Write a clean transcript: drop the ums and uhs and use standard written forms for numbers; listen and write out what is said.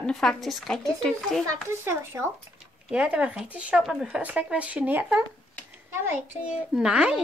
Er faktisk rigtig Jeg synes dygtige. Faktisk, det var sjovt. Ja, det var rigtig sjovt. Man behøver slet ikke være genert, vel? Jeg var ikke Nej.